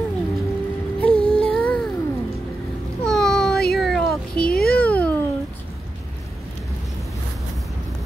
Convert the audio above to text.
Hello. Oh, you're all cute.